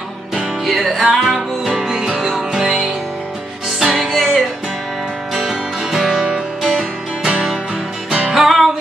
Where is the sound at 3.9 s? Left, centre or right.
Centre.